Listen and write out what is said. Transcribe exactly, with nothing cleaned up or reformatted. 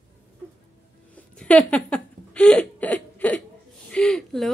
Lo.